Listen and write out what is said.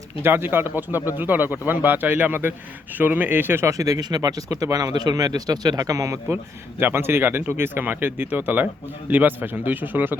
যার যে কালারটা পছন্দ আপনার দ্রুত অর্ডার করতে পারেন, বা চাইলে আমাদের শোরুমে এসে সরাসরি দেখে শুনে পারচেস করতে পারেন। আমাদের শোরুমের অ্যাড্রেসটা হচ্ছে Dhaka Mohammadpur, Japan city garden, Tokyo sky market, দ্বিতীয় তলায়, লিবাস ফ্যাশন, 216।